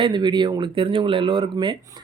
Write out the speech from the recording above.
இந்த வீடியோ உங்களுக்கு தெரிஞ்சவங்க எல்லோருக்குமே.